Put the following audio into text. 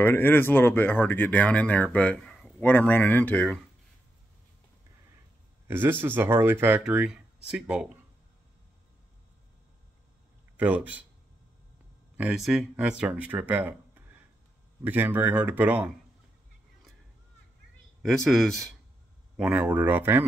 It is a little bit hard to get down in there, but what I'm running into is this is the Harley factory seat bolt. Phillips. Yeah, you see, that's starting to strip out. Became very hard to put on. This is one I ordered off Amazon.